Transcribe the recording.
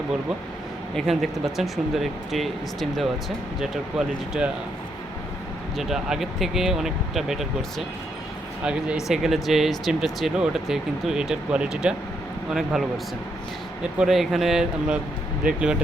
বলবো। এখানে দেখতে পাচ্ছেন সুন্দর একটি স্টিম দেওয়া আছে, যেটার কোয়ালিটিটা যেটা আগের থেকে অনেকটা বেটার করছে। আগে যে এই সাইকেলের যে স্টিমটা ছিল ওটা থেকে কিন্তু এটার কোয়ালিটিটা অনেক ভালো করছে। এরপরে এখানে আমরা ব্রেক লিভারটা।